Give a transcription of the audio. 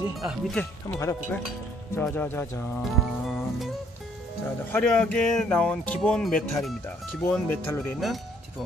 아, 밑에 한번 받아볼까요? 짜자자잔. 자, 화려하게 나온 기본 메탈입니다. 기본 메탈로 되어 있는.